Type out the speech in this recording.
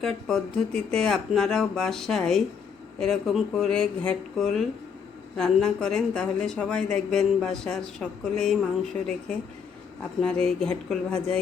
পদ্ধতিতে আপনারাও বাসায় এরকম করে ঘ্যাটকোল রান্না করেন, তাহলে সবাই দেখবেন বাসার সকলেই মাংস রেখে আপনার এই ঘ্যাটকোল ভাজাই।